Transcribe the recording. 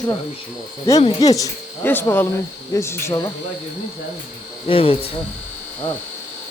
Değil mi? Geç. Geç bakalım. Geç inşallah. Evet. Al.